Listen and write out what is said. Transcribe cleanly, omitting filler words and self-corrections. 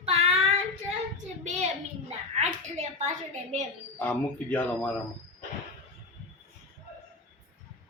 5 2 મીંડા, 8 ને 5 ને 2 મીંડા. આ મૂકી દે, હાલો મારામાં.